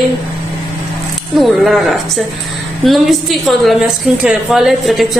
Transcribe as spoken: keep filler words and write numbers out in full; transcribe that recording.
Nulla, ragazze, non vi dico della mia skincare qual è, perché già.